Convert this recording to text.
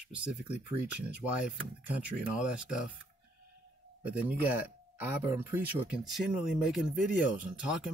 Specifically Preach and his wife and the country and all that stuff. But then you got Abba and Preach who are continually making videos and talking.